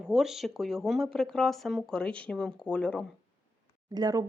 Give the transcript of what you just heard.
В горщику його ми прикрасимо коричневим кольором. Для